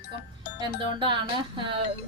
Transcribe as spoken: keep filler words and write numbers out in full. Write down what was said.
എന്തുകൊണ്ടാണ്?